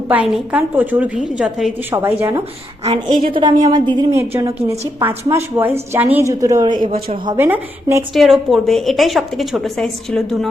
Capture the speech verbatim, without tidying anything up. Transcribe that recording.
উপায় নেই, কারণ প্রচুর ভিড়, যথারীতি সবাই জানো। অ্যান্ড এই জুতোটা আমি আমার দিদির মেয়ের জন্য কিনেছি, পাঁচ মাস বয়স। জানি এই জুতোটা ওর এবছর হবে না, নেক্সট ইয়ারও পরবে। এটাই সব থেকে ছোটো সাইজ ছিল, দু।